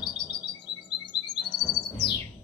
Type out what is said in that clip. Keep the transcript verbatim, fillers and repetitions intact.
(no speech)